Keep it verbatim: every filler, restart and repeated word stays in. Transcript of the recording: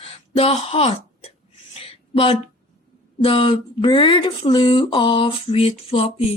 the hut. But the bird flew off with Fluffy.